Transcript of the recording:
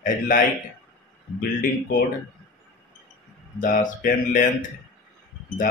As like building code, the span length, the